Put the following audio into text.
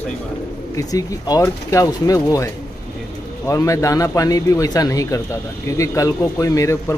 सही बात है। किसी की और क्या उसमें वो है। और मैं दाना पानी भी वैसा नहीं करता था, क्योंकि कल को कोई मेरे ऊपर।